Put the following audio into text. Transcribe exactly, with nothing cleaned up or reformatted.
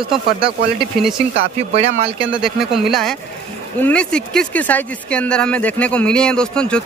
दोस्तों पर्दा quality finishing काफ़ी बढ़िया माल के अंदर देखने को मिला है। उन्नीस इक्कीस की साइज इसके अंदर हमें देखने को मिली है दोस्तों, जो।